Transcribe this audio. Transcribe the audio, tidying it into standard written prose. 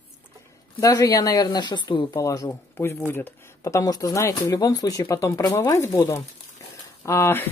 Даже я, наверное, шестую положу, пусть будет. Потому что, знаете, в любом случае потом промывать буду. А